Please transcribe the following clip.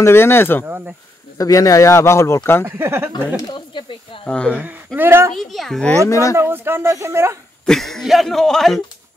¿Dónde viene eso? ¿De dónde? Viene allá abajo el volcán. Dios, qué pecado. Ajá. Mira. Sí, mira. Ando buscando aquí, mira. Ya no hay.